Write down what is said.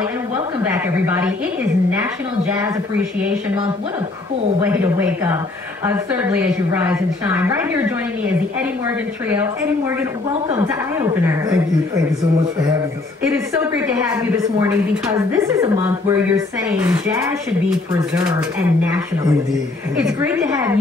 And welcome back, everybody. It is National Jazz Appreciation Month. What a cool way to wake up, certainly as you rise and shine. Right here joining me is the Eddie Morgan Trio. Eddie Morgan, welcome to Eye Opener. Thank you. Thank you so much for having us. It is so great to have you this morning because this is a month where you're saying jazz should be preserved and nationally. Indeed. It's great to have you.